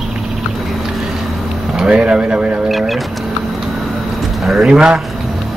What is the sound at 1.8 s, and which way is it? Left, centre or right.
Speech, centre.